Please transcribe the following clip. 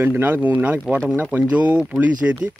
2 நாளைக்கு 3 நாளைக்கு போட்டோம்னா கொஞ்சம் புளி சேர்த்து.